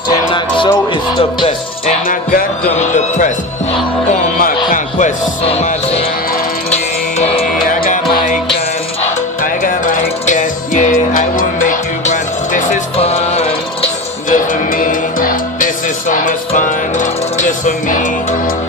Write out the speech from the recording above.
And I show it's the best, and I got them depressed. On my conquest, on my journey, I got my gun, I got my gat, yeah, I will make you run. This is fun, just for me. This is so much fun, just for me.